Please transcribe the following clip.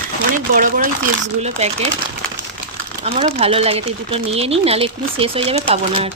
অনেক বড় বড় এই চিপসগুলো প্যাকেট, আমারও ভালো লাগে, তাই দুটো নিয়ে নিই, নাহলে এক্ষুনি শেষ হয়ে যাবে, পাবো না আর।